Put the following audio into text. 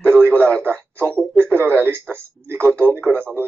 Pero digo la verdad, son fuertes pero realistas, y con todo mi corazón lo